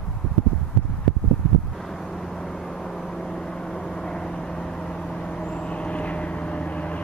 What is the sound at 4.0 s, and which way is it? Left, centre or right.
Vehicle, centre.